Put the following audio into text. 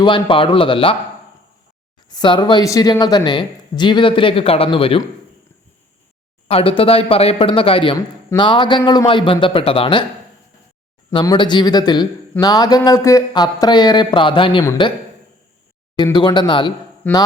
ചെയ്യുവാൻ പാടുള്ളതല്ല. സർവ ഐശ്വര്യങ്ങൾ തന്നെ ജീവിതത്തിലേക്ക് കടന്നു വരും. അടുത്തതായി പറയപ്പെടുന്ന കാര്യം നാഗങ്ങളുമായി ബന്ധപ്പെട്ടതാണ്. നമ്മുടെ ജീവിതത്തിൽ നാഗങ്ങൾക്ക് അത്രയേറെ പ്രാധാന്യമുണ്ട്. എന്തുകൊണ്ടെന്നാൽ